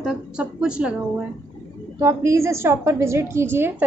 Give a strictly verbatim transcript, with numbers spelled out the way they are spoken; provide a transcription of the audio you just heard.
तक सब कुछ लगा हुआ है। तो आप प्लीज़ इस शॉप पर विज़िट कीजिए।